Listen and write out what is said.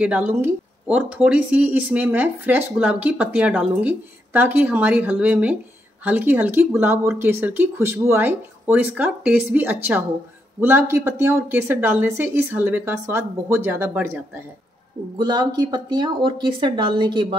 डालूंगी और थोड़ी सी इसमें मैं फ्रेश गुलाब की पत्तियां डालूंगी ताकि हमारी हलवे में हल्की हल्की गुलाब और केसर की खुशबू आए और इसका टेस्ट भी अच्छा हो। गुलाब की पत्तियां और केसर डालने से इस हलवे का स्वाद बहुत ज़्यादा बढ़ जाता है। गुलाब की पत्तियां और केसर डालने के बाद।